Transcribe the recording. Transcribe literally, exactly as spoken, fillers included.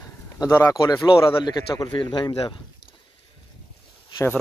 هذا راه كوليفلور، هذا اللي كتاكل فيه البهايم دابا. شايف.